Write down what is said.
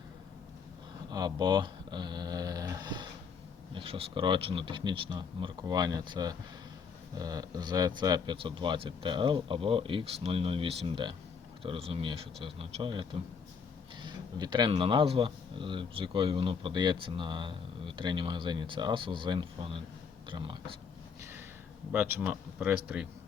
Або, якщо скорочено технічне маркування, це ZC520TL або X008D. Хто розуміє, що це означає, то вітринна назва, з якою воно продається на вітрині магазині, це Asus Zenfone 3 Max. Бачимо пристрій.